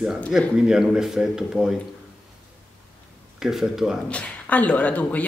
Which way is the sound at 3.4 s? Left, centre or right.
Centre.